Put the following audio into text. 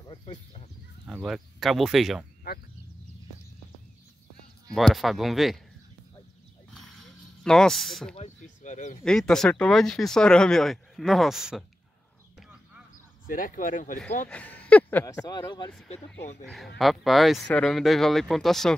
Agora acabou o feijão. Bora, Fábio, vamos ver. Nossa! Eita, acertou mais difícil o arame, olha. Nossa! Será que o arame vale ponto? Só o arame vale 50 pontos, hein? Rapaz, esse arame deve valer pontuação.